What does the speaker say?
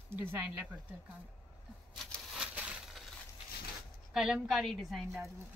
டிசைன்ல கொடுத்துருக்காங்க. கலம்காரி டிசைன்ல அதுவும்.